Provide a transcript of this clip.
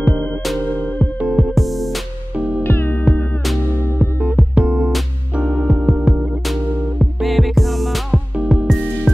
Baby, come on.